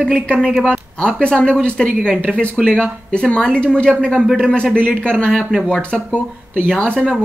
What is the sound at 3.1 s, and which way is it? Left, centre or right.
Speech, left.